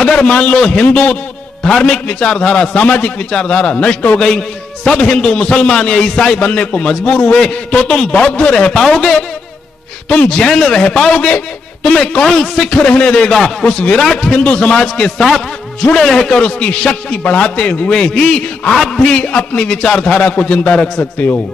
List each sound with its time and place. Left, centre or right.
0.0 s a man's voice: centre
4.2 s a man's voice: centre
8.7 s a man's voice: centre
10.0 s a man's voice: left
12.7 s a man's voice: left
15.1 s a man's voice: centre
16.3 s a man's voice: left